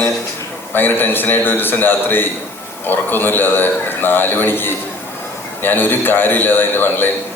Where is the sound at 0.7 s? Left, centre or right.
Left.